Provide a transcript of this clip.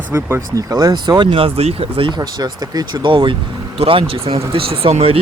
Випав сніг. Але сьогодні у нас заїхав ще ось такий чудовий туранчик, це на 2007 рік.